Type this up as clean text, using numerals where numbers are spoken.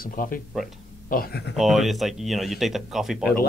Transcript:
Some coffee? Right. Oh. Or it's like, you take the coffee pot.